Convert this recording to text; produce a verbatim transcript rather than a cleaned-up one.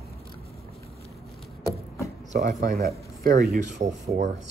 So I find that very useful for